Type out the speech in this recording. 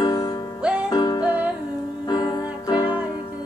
When it burned, well, I cried.